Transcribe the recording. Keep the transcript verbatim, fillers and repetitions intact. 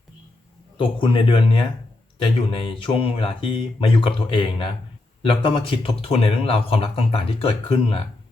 ตัวคุณในเดือนนี้จะอยู่ในช่วงเวลาที่มาอยู่กับตัวเองนะ แล้วก็มาคิดทบทวนในเรื่องราวความรักต่างๆ ที่เกิดขึ้นนะ